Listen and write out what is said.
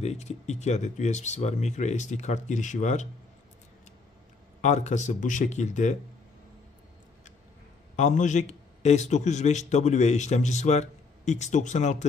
2 adet USB'si var. Micro SD kart girişi var. Arkası bu şekilde. Amlogic S905W işlemcisi var. X96.